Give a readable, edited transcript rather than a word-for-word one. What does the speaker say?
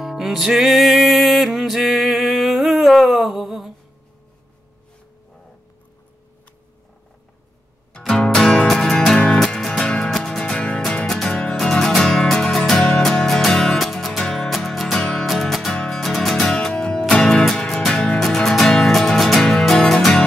Do, do, oh.